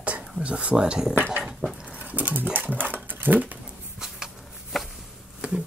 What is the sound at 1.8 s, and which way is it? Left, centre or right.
Sewing machine, right.